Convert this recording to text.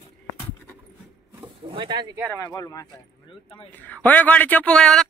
होय, गाडी चप्पू गया.